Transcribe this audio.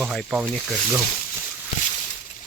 आहे 0.75 एकर गहू.